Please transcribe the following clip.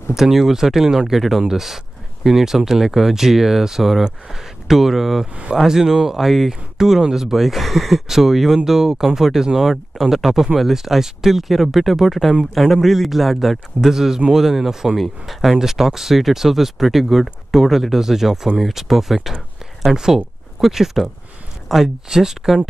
Then you will certainly not get it on this. You need something like a GS or a Tourer. As you know, I tour on this bike. So even though comfort is not on the top of my list, I still care a bit about it. And I'm really glad that this is more than enough for me. And the stock seat itself is pretty good. Totally does the job for me. It's perfect. And 4, quick shifter. I just can't